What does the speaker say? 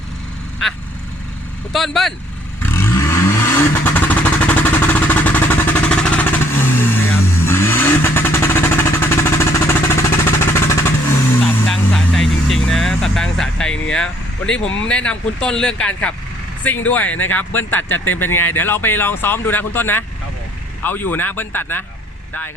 อ่ะ คุณต้นเบิ้ล นะครับ ตัดดังสะใจจริง ๆ นะ ตัดดังสะใจเนี้ยวันนี้ผมแนะนำคุณต้นเรื่องการขับซิ่งด้วยนะครับ เบิ้ลตัดจัดเต็มเป็นไง เดี๋ยวเราไปลองซ้อมดูนะคุณต้นนะ ครับผม เอาอยู่นะเบิ้ลตัดนะ ได้.